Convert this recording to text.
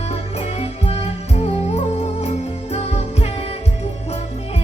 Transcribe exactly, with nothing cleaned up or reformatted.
แทนความทุกข์ตอบแทนทุกความเม